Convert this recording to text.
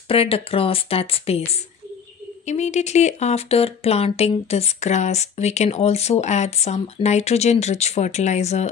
Spread across that space. Immediately after planting this grass, we can also add some nitrogen-rich fertilizer.